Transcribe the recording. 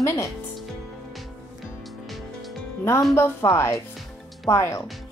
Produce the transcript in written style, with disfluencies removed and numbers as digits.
Minute. Number 5. Bile.